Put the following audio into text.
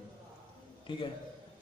ठीक है।